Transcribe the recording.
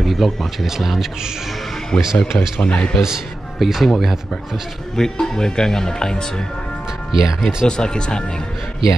Really vlog much in this lounge. We're so close to our neighbours. But you've seen what we had for breakfast. We're going on the plane soon. Yeah, it looks like it's happening. Yeah.